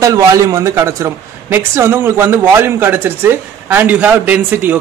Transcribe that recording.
Volume வந்து கிடைச்சிரும். Next வந்து உங்களுக்கு வந்து வால்யூம் கிடைச்சிருச்சு and you have density.